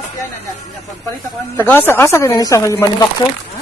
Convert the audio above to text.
Taga asa gani siya nga manufacture?